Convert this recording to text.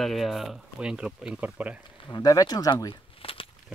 Que voy a incorporar. Bueno, te hecho un sándwich.